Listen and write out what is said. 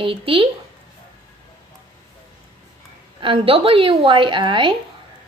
80. Ang WY ay